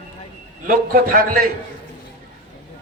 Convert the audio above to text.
লক্ষ্য থাকলেই।